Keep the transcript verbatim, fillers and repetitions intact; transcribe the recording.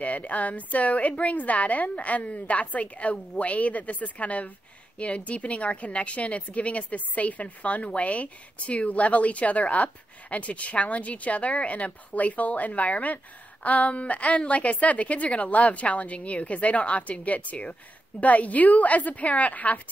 Um, so it brings that in, and that's like a way that this is kind of, you know, deepening our connection. It's giving us this safe and fun way to level each other up and to challenge each other in a playful environment. Um, and like I said, the kids are gonna love challenging you 'cause they don't often get to. But you as a parent have